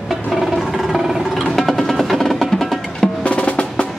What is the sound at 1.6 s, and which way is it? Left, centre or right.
Music, centre.